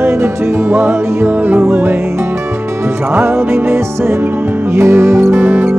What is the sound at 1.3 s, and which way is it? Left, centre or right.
Music, right.